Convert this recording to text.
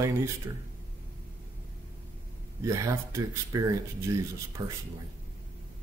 Easter? You have to experience Jesus personally.